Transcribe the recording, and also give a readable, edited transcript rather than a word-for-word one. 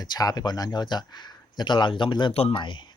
ช้าไปกว่านั้นเขาจะเราจะต้องไปเริ่มต้นใหม่